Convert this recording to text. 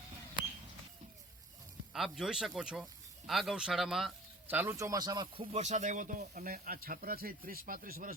આપ જોઈ શકો છો, આ ગૌશાળામાં ચાલુ ચોમાસામાં ખૂબ વરસાદ આવ્યો હતો અને આ છાપરા છે 30-35 વર્ષ.